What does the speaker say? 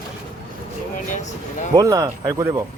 बोल ना, ऐकू दे भाऊ.